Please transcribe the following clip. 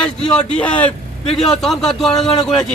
SDO, DM, BDO সবকার দুয়ারে দুয়ারে ঘুরেছি।